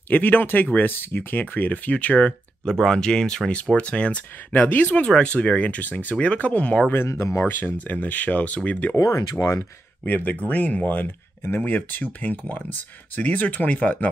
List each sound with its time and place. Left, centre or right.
0.1 s speech: left
2.7 s speech: centre; by 5.0 s left
5.0 s speech: centre
7.1 s speech: left
7.3 s speech: left
8.9 s speech: left
10.0 s speech: left
11.4 s speech: left
11.7 s speech: left